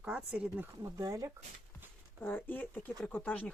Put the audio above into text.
Рідних моделек. І такі трикотажні.